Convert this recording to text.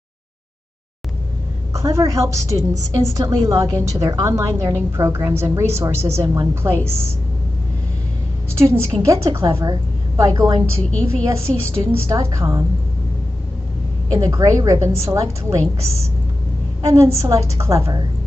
Clever helps students instantly log into their online learning programs and resources in one place. Students can get to Clever by going to evscstudents.com. In the gray ribbon, select Links, and then select Clever.